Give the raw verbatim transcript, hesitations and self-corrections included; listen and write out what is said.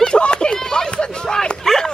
Talking, concentrate!